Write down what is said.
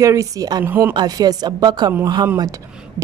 Security and Home Affairs Abubakar Muhammad.